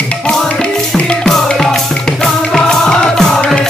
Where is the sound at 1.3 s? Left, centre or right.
Centre.